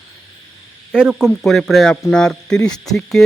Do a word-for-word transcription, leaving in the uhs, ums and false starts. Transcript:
এরকম করে প্রায় আপনার তিরিশ থেকে।